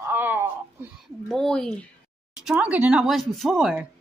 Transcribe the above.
Oh, boy. Stronger than I was before.